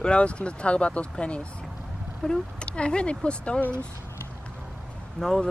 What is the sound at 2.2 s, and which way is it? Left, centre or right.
Speech, centre.